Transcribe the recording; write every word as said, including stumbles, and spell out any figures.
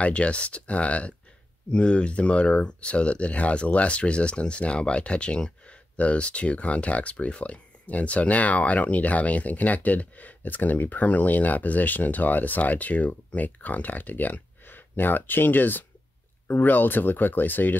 I just uh, moved the motor so that it has less resistance now by touching those two contacts briefly. And so now I don't need to have anything connected. It's gonna be permanently in that position until I decide to make contact again. Now it changes relatively quickly, so you just